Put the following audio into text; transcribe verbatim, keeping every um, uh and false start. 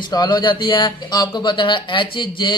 Install हो जाती है। आपको पता है एच जे।